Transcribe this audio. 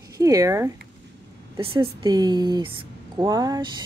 Here, this is the squash.